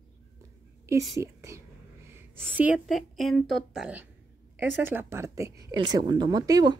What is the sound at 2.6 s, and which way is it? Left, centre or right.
A woman's voice, centre.